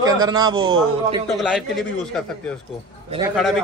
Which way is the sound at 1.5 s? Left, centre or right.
Centre.